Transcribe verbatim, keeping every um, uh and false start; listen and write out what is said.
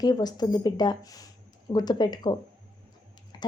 వస్తుంది బిడ్డ, గుర్తుపెట్టుకో.